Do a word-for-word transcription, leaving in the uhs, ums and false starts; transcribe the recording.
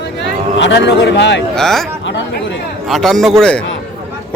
আটান্ন করে ভাই। হ্যাঁ, আটান্ন করে। আটান্ন করে।